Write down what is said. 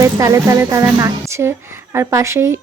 তালে তালে তারা নাচছে, আর পাশেই।